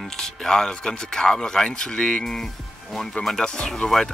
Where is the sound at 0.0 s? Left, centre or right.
Centre.